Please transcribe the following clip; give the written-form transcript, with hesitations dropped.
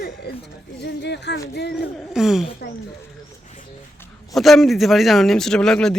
কথা আমি দিতে পারি জানো নি, আমি ছোটবেলাগুলো।